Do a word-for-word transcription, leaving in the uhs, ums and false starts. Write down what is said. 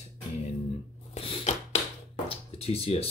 In the T C S.